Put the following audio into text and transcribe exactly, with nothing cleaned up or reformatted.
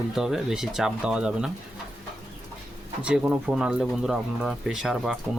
খুলতে হবে, বেশি চাপ দেওয়া যাবে না। যে কোনো ফোন আনলে বন্ধুরা আপনারা প্রেশার বা কোনো।